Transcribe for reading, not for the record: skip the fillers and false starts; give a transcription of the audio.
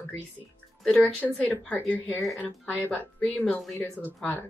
Greasy. The directions say to part your hair and apply about 3 milliliters of the product.